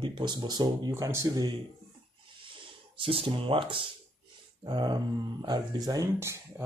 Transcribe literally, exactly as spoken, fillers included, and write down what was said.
Be possible. So you can see the system works um, as designed.